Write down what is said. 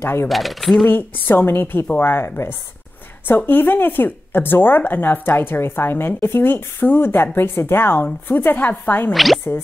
Diuretics. Really, so many people are at risk. So even if you absorb enough dietary thiamine, if you eat food that breaks it down, foods that have thiaminases,